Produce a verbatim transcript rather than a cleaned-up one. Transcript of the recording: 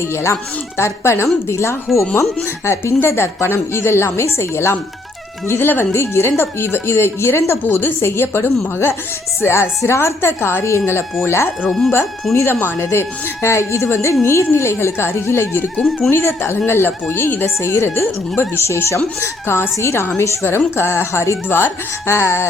செய்யலாம். தர்ப்பணம், திலாஹோமம், பிண்ட தர்ப்பணம் இதெல்லாமே செய்யலாம். இதில் வந்து இறந்த இவ இது இறந்த போது செய்யப்படும் மக சிரார்த்த காரியங்களை போல ரொம்ப புனிதமானது. இது வந்து நீர்நிலைகளுக்கு அருகில் இருக்கும் புனித தலங்களில் போய் இதை செய்கிறது ரொம்ப விசேஷம். காசி, ராமேஸ்வரம், க ஹரித்வார்.